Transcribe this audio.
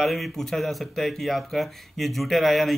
बारे में भी पूछा जा सकता है कि आपका ये जूटर आया नहीं।